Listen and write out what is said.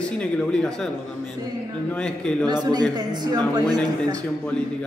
Cine que lo obliga a hacerlo también. Sí, no es que lo da porque es una buena intención política.